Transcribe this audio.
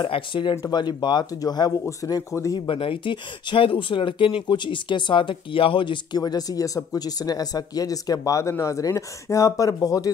Accident वाली बात जो है वो उसने खुद ही बनाई थी। शायद उस लड़के ने कुछ इसके साथ किया हो जिसकी वजह से ये सब कुछ इसने ऐसा किया। जिसके बाद नाज़रीन यहाँ पर बहुत ही।